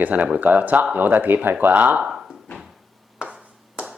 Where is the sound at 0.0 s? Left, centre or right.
Right.